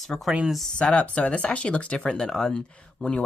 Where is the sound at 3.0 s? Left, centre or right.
Left.